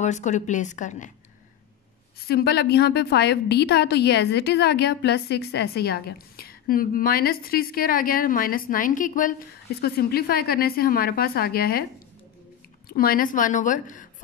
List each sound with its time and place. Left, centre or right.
0.0 s a woman's voice: left
2.1 s a woman's voice: left
12.8 s a woman's voice: left